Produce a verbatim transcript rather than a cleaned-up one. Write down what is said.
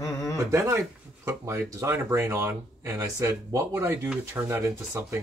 But then I put my designer brain on and I said, what would I do to turn that into something